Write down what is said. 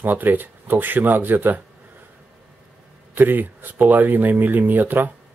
Смотреть, толщина где-то 3,5 миллиметра.